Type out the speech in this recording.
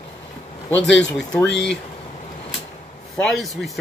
Wednesdays will be 3. Fridays will be